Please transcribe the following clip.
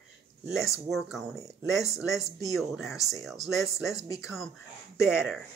Let's work on it. Let's build ourselves. Let's become better.